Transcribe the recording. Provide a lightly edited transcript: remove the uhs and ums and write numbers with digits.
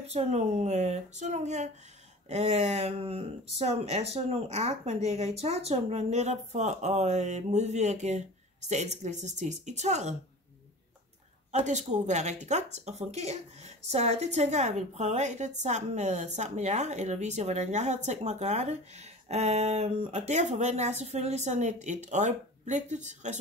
Sådan nogle her, som er sådan nogle ark, man lægger i tørretumbleren, netop for at modvirke statisk elektricitet i tøjet. Og det skulle være rigtig godt og fungere. Så det tænker jeg, jeg vil prøve af det sammen med jer, eller vise jer, hvordan jeg har tænkt mig at gøre det. Og det jeg forventer er selvfølgelig sådan et øjeblikkeligt resultat.